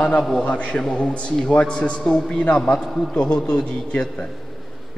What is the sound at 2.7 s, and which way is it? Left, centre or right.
A man's voice, left.